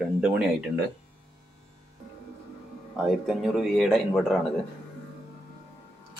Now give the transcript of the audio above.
2 മണി ആയിട്ടുണ്ട്. 1500 VAയുടെ ഇൻവെർട്ടറാണിത്.